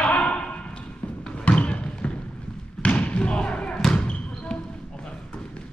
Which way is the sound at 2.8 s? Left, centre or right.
Left.